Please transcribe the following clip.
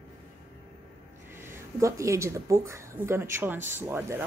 We've got the edge of the book. We're going to try and slide that up.